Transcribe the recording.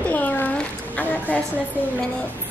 Down. I got class in a few minutes.